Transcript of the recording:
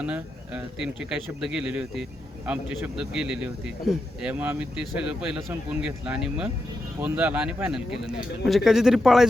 त्यांचे काही शब्द गेलेले होते, आमचे शब्द गेलेले होते, त्यामुळे आम्ही ते सगळं पहिलं संपवून घेतलं आणि मग फोन झाला आणि फायनल केलं नियोजन. म्हणजे कधीतरी पळायचं.